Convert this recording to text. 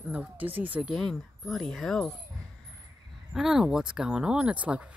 The dizzies again. Bloody hell. I don't know what's going on. It's like,